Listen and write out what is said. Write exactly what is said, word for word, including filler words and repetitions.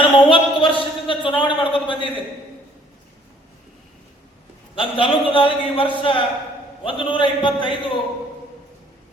ಮೂವತ್ತು ವರ್ಷದಿಂದ ಚುನಾವಣೆ ಮಾಡ್ಕೊಂಡು ಬಂದಿದ್ದೀನಿ. ನನ್ನ ತಾಲೂಕದಾಗ ಈ ವರ್ಷ ಒಂದು ನೂರ ಇಪ್ಪತ್ತೈದು.